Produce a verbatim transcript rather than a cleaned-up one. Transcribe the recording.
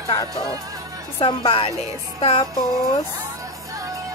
Tato sa Zambales. Tapos,